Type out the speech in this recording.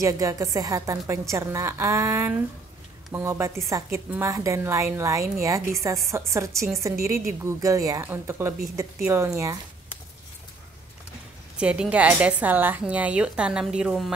Jaga kesehatan pencernaan, mengobati sakit maag dan lain-lain ya. Bisa searching sendiri di Google ya untuk lebih detailnya. Jadi nggak ada salahnya, yuk tanam di rumah.